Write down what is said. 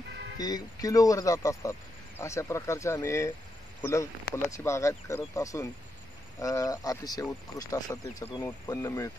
ती किलोवर जात असतात. अशा प्रकारचे आम्ही फुलाची बागायत करत असून अतिशय उत्कृष्ट असं त्याच्यातून उत्पन्न मिळतं.